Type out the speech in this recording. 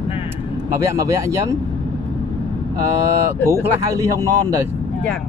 មួយវគ្គមួយវគ្គអញ្ចឹង គ្រូខ្លះហៅលីហុងណនទៅ។ យ៉ាង។